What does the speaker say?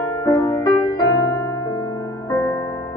(no speech)